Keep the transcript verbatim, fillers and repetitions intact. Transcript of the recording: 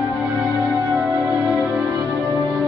(no speech)